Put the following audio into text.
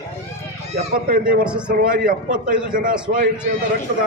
75ನೇ ವರ್ಷದ ಸಲುವಾಗಿ 75 ಜನ ಸ್ವ ಇಚ್ಛೆಯಿಂದ ರಕ್ತದಾನ.